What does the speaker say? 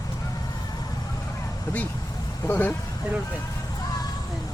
Sabi. Silver pen.